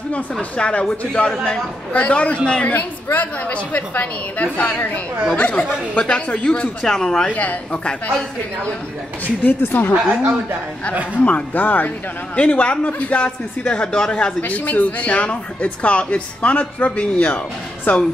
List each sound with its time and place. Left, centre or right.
0.1 s speech: left
1.9 s speech: left
2.7 s a woman's voice: left; by 7.2 s centre
7.2 s speech: left
9.4 s a woman's voice: left
10.0 s speech: right
11.1 s a woman's voice: left
14.4 s a woman's voice: left